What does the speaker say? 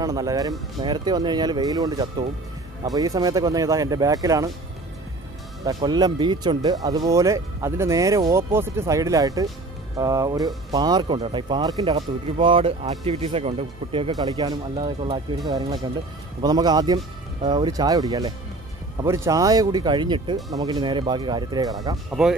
നല്ല കാര്യം, നേരത്തെ വന്നു കഴിഞ്ഞാൽ വെയിൽ കൊണ്ട് ചത്തുപോകും. അപ്പോൾ ഈ സമയത്തൊക്കെ വന്നു കഴിഞ്ഞാൽ എന്റെ ബാക്കിലാണ് കൊല്ലം ബീച്ചുണ്ട്. അതുപോലെ അതിന്റെ നേരെ ഓപ്പോസിറ്റ് സൈഡിലായിട്ട് ഒരു പാർക്കുണ്ട് കേട്ടോ. ഈ പാർക്കിന്റെ അകത്ത് ഒരുപാട് ആക്ടിവിറ്റീസൊക്കെ ഉണ്ട്, കുട്ടികൾക്ക് കളിക്കാനും അല്ലാതെയൊക്കെയുള്ള ആക്ടിവിറ്റീസ് കാര്യങ്ങളൊക്കെ ഉണ്ട്. അപ്പോൾ നമുക്ക് ആദ്യം ഒരു ചായ കുടിക്കാം അല്ലേ? അപ്പോൾ ഒരു ചായ കൂടി കഴിഞ്ഞിട്ട് നമുക്കിനി നേരെ ബാക്കി കാര്യത്തിലേക്ക് കടക്കാം. അപ്പോൾ